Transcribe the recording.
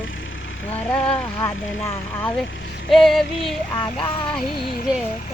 વરહાદ ના આવે એવી આગાહી રે.